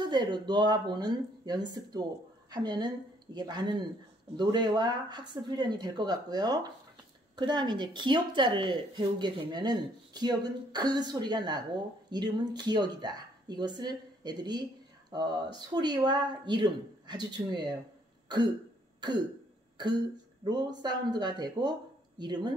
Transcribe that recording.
순서대로 놓아보는 연습도 하면은 이게 많은 노래와 학습 훈련이 될 것 같고요. 그 다음에 이제 기역자를 배우게 되면은 기역은 그 소리가 나고 이름은 기역이다. 이것을 애들이 소리와 이름 아주 중요해요. 그, 그, 그로 사운드가 되고 이름은.